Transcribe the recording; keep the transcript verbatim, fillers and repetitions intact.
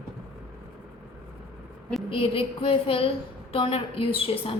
ఈ రిక్విఫిల్ toner use చేశాను.